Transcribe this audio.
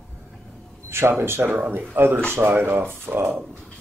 Shopping center on the other side off